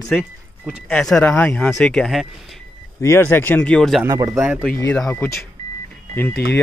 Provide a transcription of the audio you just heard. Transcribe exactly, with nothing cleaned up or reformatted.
से कुछ ऐसा रहा। यहाँ से क्या है रियर सेक्शन की ओर जाना पड़ता है। तो ये रहा कुछ इंटीरियर।